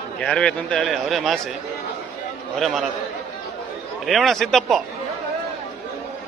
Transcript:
ಗ್ಯಾರ್ವಿ ಅಂತ ಹೇಳಿ ಅವರೇ ಮಾಸಿ ಅವರೇ ಮಾರೋದು. ರೇವಣ ಸಿದ್ದಪ್ಪ.